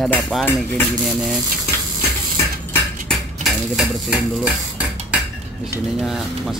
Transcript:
Ada apaan nih gini-giniannya? Nah, ini kita bersihin dulu. Di sininya masih.